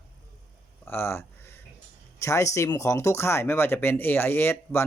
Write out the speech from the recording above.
ใช้ซิมของทุกค่ายไม่ว่าจะเป็น AIS